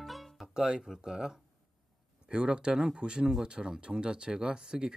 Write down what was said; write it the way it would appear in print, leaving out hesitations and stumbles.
가까이 볼까요? 배울학자는 보시는 것처럼 정자체가 쓰기.